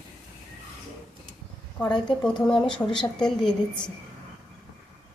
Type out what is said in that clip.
কড়াইতে প্রথমে আমি সরিষার তেল দিয়ে দিচ্ছি।